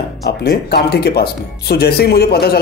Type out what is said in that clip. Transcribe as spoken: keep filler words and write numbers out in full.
अपने कामठी के पास में। सो, जैसे ही मुझे पता चला।